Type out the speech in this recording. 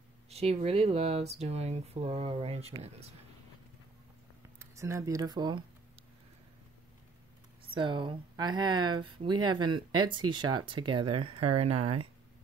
She really loves doing floral arrangements. Isn't that beautiful? So we have an Etsy shop together, her and I.